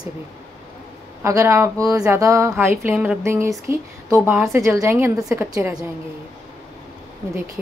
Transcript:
से भी। अगर आप ज़्यादा हाई फ्लेम रख देंगे इसकी तो बाहर से जल जाएंगे, अंदर से कच्चे रह जाएंगे। ये देखिए।